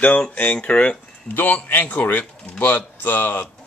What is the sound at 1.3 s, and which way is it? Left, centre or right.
A man's voice, left.